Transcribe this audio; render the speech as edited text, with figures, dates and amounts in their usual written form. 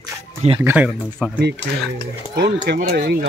నీకు phone camera ఏం.